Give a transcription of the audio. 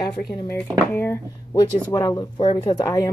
African American hair, which is what I look for because I am